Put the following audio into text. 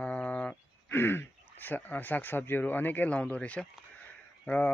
सागसब्जीहरू अनेकै लाउँदो रहेछ। र।